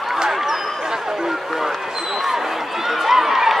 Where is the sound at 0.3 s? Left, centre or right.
Centre.